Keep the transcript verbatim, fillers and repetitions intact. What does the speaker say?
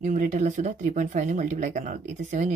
न्युमरेटरला सुद्धा three point फाईव्हने multiply करणार आहोत. इथे सेवन.